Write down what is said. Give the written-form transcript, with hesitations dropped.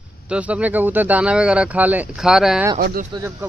दोस्तों अपने कबूतर दाना वगैरह खा रहे हैं। और दोस्तों जब